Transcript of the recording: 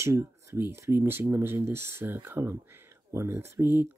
2, 3. 3 missing numbers in this column. 1 and 3,